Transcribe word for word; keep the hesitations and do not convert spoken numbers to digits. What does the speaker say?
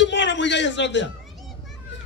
Tomorrow Muigai is not there.